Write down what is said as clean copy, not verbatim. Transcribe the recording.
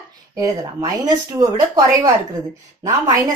எழுதலாம். -2 விட குறைவா இருக்கிறது. நான் மைனஸ்.